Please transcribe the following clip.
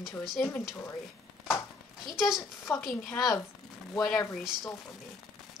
Into his inventory. He doesn't fucking have whatever he stole from me.